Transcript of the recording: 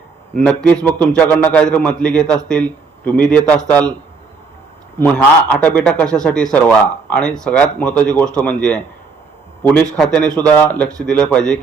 नक्कीच मग तुमच्याकडनं काहीतरी मंथली घेत असतील, तुम्ही देत असाल, मग हा आटापिटा कशासाठी सर्व? आणि सगळ्यात महत्त्वाची गोष्ट म्हणजे पोलीस खात्याने सुद्धा लक्ष दिलं पाहिजे.